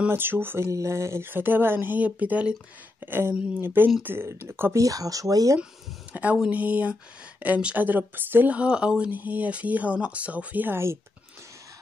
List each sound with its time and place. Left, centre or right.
0.1 s speech: right
0.7 s speech: right
4.7 s speech: right
6.1 s speech: right